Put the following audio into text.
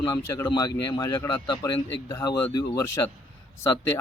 आमच्याकडं मागणी आहे. माझ्याकडं आत्तापर्यंत एक 10 वर्षात 7 ते